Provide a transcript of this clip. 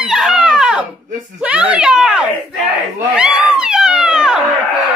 Awesome. This is William! Great. I love it. William!